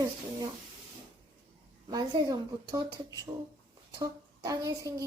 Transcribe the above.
했으며 만세전부터 태초부터 땅이 생기.